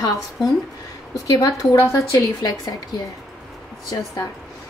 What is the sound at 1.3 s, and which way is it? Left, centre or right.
Speech, left.